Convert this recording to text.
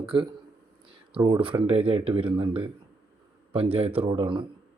നമുക്ക് റോഡ് ഫ്രണ്ടേജായിട്ട് വരുന്നുണ്ട്. പഞ്ചായത്ത് റോഡാണ്.